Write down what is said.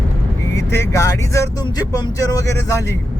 इथे गाडी जर तुमची पंक्चर वगैरे झाली.